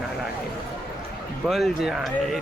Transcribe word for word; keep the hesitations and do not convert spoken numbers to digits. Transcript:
आहे. बल जे आहे.